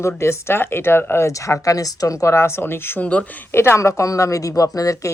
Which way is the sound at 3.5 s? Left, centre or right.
Left.